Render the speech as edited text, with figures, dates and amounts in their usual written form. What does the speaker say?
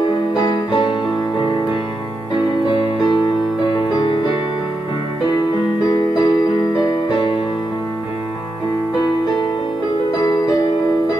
(no speech)